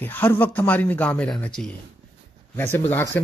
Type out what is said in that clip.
हर वक्त हमारी निगाह में रहना चाहिए। वैसे मजाक से।